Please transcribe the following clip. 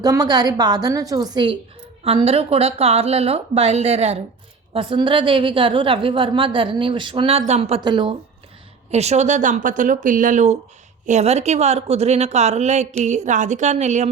దుర్గమ్మ గారి బాధను చూసి అందరూ కూడా కార్లలో బయలుదేరారు. వసుంధరాదేవి గారు, రవివర్మ, ధరణి, విశ్వనాథ్ దంపతులు, యశోద దంపతులు, పిల్లలు ఎవరికి వారు కుదిరిన కారుల్లో ఎక్కి రాధికా నిలయం.